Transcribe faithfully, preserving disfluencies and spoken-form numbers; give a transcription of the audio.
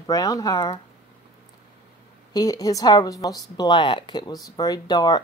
Brown hair. He, his hair was almost black. It was very dark.